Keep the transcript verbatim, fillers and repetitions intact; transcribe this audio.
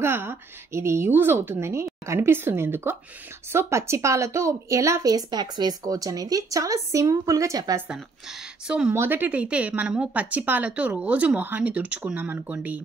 ఇది యూజ్ అవుతుందని కనిపిస్తుంది ఎందుకో. సో పచ్చిపాలతో ఎలా ఫేస్ ప్యాక్స్ వేసుకోవచ్చు అనేది చాలా సింపుల్గా చెప్పేస్తాను. సో మొదటిదైతే మనము పచ్చిపాలతో రోజు మొహాన్ని తుడుచుకున్నాం అనుకోండి.